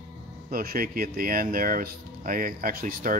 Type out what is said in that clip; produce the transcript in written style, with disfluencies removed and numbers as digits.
A little shaky at the end there. I actually started.